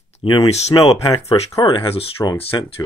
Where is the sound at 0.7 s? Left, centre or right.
Left.